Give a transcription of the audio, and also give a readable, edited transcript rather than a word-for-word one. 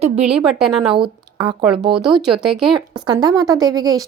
ಬಿಳಿ ಬಟ್ಟೆನ ನಾವು ಹಾಕೊಳ್ಬೋದು. ಜೊತೆಗೆ ಸ್ಕಂದಮಾತಾ ದೇವಿಗೆ.